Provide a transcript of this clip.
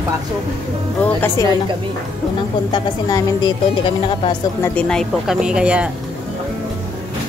Pasok. Oo, kasi unang punta kasi namin dito, hindi kami nakapasok, na-deny po kami kaya.